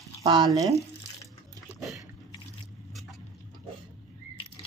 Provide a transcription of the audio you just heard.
பால்.